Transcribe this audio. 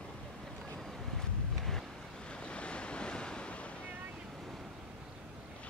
(no speech)